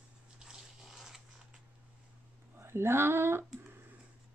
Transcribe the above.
Voilà.